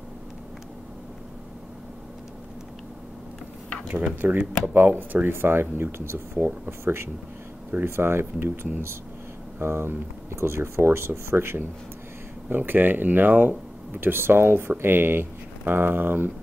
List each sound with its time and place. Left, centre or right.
4.2 s speech: right
9.6 s speech: right
12.4 s speech: right